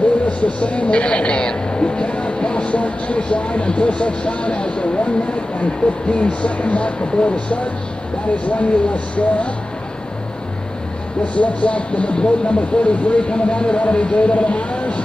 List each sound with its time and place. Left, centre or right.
0.4 s speech: left
11.3 s speech: left